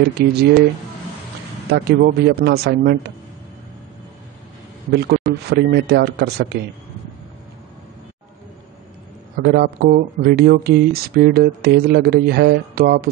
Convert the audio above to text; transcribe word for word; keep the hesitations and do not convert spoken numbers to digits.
कीजिए ताकि वो भी अपना असाइनमेंट बिल्कुल फ्री में तैयार कर सकें। अगर आपको वीडियो की स्पीड तेज़ लग रही है तो आप।